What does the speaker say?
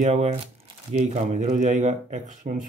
दिया हुआ है, यही काम इधर हो जाएगा, x1।